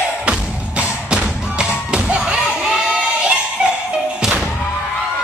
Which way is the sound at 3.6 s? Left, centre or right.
Centre.